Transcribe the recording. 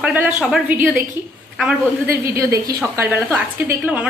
সকালবেলা সবার ভিডিও দেখি, আমার বন্ধুদের ভিডিও দেখি সকালবেলা। তো আজকে দেখলাম আমার